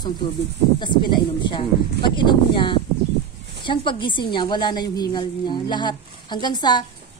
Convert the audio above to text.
Tubig. Tapos pinainom siya. Pag inom niya, siyang paggising niya, wala na yung hingal niya. Lahat. Hanggang sa